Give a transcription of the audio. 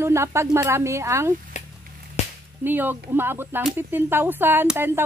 Na pag marami ang niyog, umaabot ng 15,000, 10,000.